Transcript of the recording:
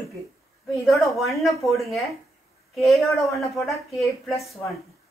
இருக்கு. இப்போ இதோட ஒன்னை போடுங்க. கேயோட ஒன்னை போட்டால் K plus one.